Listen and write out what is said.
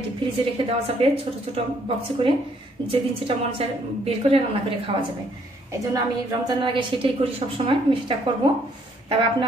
ফ্রিজে রেখে দেওয়া যাবে ছোট ছোট বক্সে করে, যেদিন যেটা মন চায় বের করে রান্না করে খাওয়া যাবে। এই জন্য আমি রমজানের আগে সেটাই করি সবসময়, আমি সেটা করব। তবে আপনার।